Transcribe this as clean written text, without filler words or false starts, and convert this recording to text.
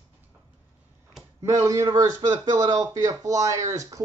Metal Universe for the Philadelphia Flyers,